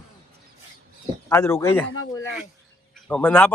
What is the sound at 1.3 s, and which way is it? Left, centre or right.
Speech, centre.